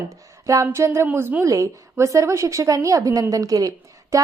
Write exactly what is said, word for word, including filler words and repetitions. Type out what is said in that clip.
रामचंद्र मुजमुले व सर्व शिक्षकांनी अभिनंदन केले. त्या.